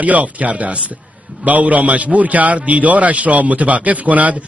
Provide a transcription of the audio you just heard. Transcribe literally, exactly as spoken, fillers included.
دریافت کرده است و او را مجبور کرد دیدارش را متوقف کند.